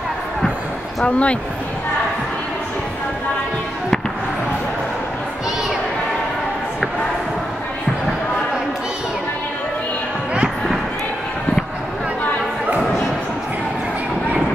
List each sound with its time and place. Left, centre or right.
1.0 s speech: centre